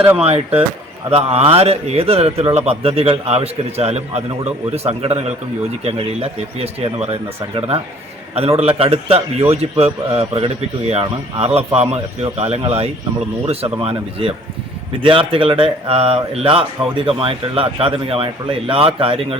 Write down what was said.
പരമായിട്ട് അത് ആര് ഏത് തരത്തിലുള്ള പദ്ധതികൾ ആവിഷ്കരിച്ചാലും അതിനോട് ഒരു സംഘടനകൾക്കും യോജിക്കാൻ കഴിയില്ല. KPST എന്ന് പറയുന്ന സംഘടന അതിനോടുള്ള കടുത്ത വിയോജിപ്പ് പ്രകടിപ്പിക്കുകയാണ്. ആറളം ഫാം എത്രയോ കാലങ്ങളായി നമ്മൾ 100% വിജയം, വിദ്യാർത്ഥികളുടെ എല്ലാ ഭൗതികമായിട്ടുള്ള അക്കാദമികമായിട്ടുള്ള എല്ലാ കാര്യങ്ങളിലും.